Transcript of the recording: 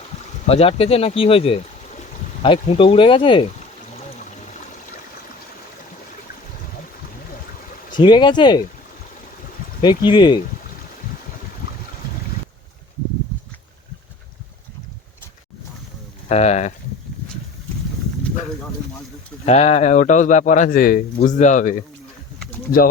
হজা আটকেছে না কি হয়েছে? ভাই খুঁটো উড়ে গেছে, ছিঁড়ে গেছে, সে কি রে? হ্যাঁ হ্যাঁ, ওটাও ব্যাপার আছে, বুঝতে হবে।